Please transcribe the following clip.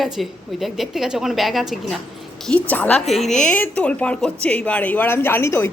গেছে ওই দেখ, দেখতে গেছে ওখানে ব্যাগ আছে কিনা। কি চালাক এই রে, তোলপাড় করছে এইবার। এইবার আমি জানি তো।